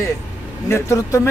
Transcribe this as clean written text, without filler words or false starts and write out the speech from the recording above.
नेतृत्व में।